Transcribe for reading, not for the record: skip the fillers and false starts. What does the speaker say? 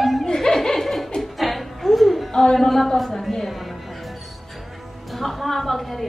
Oh, ya mama pos lah, ya mama pos. Mama pos.